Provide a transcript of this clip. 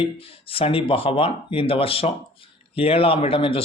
சனி பகவான் இந்த வருஷம் 7ஆம் இடம் என்று.